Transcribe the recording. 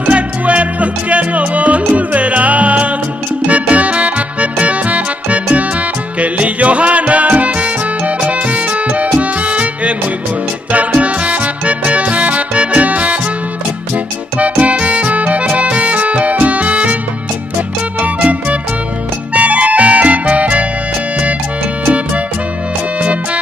Recuerdos que no volverán. Kelly Johanna es muy bonita.